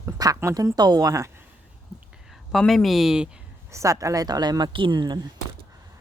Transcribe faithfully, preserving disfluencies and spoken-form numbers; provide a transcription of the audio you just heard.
ผักมันถึงโตอะค่ะ เพราะไม่มีสัตว์อะไรต่ออะไรมากิน